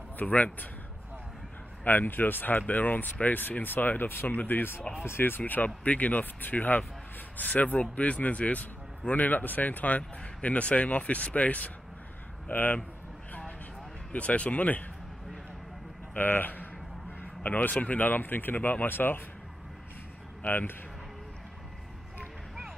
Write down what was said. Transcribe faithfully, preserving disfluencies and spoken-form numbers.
The rent and just had their own space inside of some of these offices, which are big enough to have several businesses running at the same time in the same office space, um, you'd save some money. Uh, I know it's something that I'm thinking about myself, and.